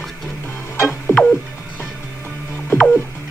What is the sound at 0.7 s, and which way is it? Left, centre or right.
Music, left.